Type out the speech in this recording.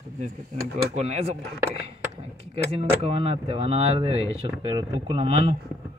Tienes que tener cuidado con eso porque aquí casi nunca te van a dar derechos, pero tú con la mano.